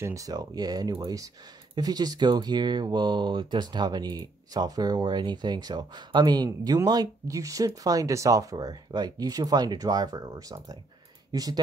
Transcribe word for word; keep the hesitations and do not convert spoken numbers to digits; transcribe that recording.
So yeah, anyways, if you just go here, well, it doesn't have any software or anything. So I mean, you might, you should find a software, like you should find a driver or something. You should.